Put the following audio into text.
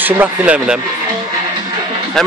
Some wrapping over them. How